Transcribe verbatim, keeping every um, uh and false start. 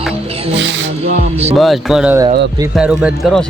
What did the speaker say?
બસ, પણ હવે હવે ફ્રી ફાયર બંધ કરો.